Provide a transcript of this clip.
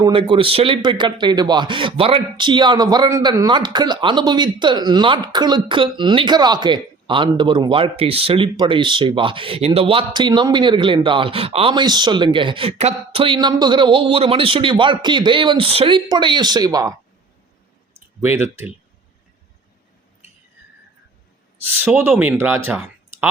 உனக்கு ஒரு செழிப்பை கட்டளையிடுவார். வறட்சியான வறண்ட நாட்கள் அனுபவித்த நாட்களுக்கு நிகராக ஆண்டவரும் வாழ்க்கை செழிப்படை செய்வார். இந்த வார்த்தை நம்பினீர்கள் என்றால் ஆமை சொல்லுங்க. கர்த்தரை நம்புகிற ஒவ்வொரு மனுஷனுடைய வாழ்க்கையை தேவன் செழிப்படைய செய்வார். வேதத்தில் சோதோமின் ராஜா.